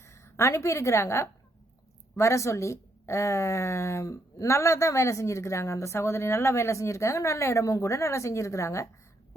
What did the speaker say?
அனுப்பியிருக்கிறாங்க வர சொல்லி. நல்லா தான் வேலை செஞ்சுருக்கிறாங்க. அந்த சகோதரி நல்லா வேலை செஞ்சுருக்காங்க. நல்ல இடமும் கூட நல்லா செஞ்சுருக்கிறாங்க.